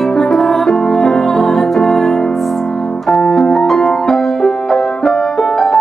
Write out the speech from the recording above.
My commandments.